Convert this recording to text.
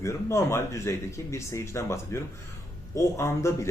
Normal düzeydeki bir seyirciden bahsediyorum. O anda bile.